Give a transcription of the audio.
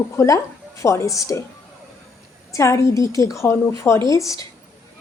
খোলা ফরেস্টে। চারিদিকে ঘন ফরেস্ট।